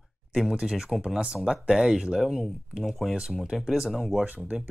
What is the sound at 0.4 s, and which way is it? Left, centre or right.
Speech, centre.